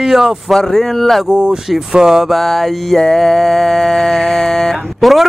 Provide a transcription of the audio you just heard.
Iyo fariin lagu shifoobaye. Warwar.